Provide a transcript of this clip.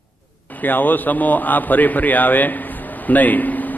કે આવો સમો આ ફરી ફરી આવે નહીં.